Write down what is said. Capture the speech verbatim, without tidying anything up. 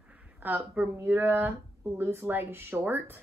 Uh, Bermuda loose leg short.